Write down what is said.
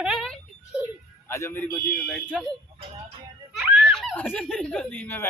आजा मेरी गोदी में बैठ जा, आजा मेरी गोदी में बैठ।